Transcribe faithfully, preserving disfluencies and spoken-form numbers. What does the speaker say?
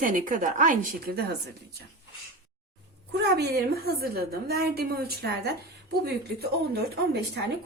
Bitene kadar aynı şekilde hazırlayacağım. Kurabiyelerimi hazırladım. Verdiğim ölçülerden bu büyüklükte on dört on beş tane.